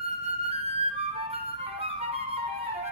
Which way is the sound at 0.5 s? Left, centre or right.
Centre.